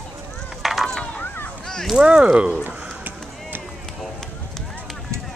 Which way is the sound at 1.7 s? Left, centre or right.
Centre.